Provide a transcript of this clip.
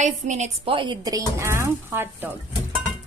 5 minutes po, i-drain ang hotdog.